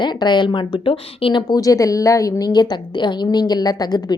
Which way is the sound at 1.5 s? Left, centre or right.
Left.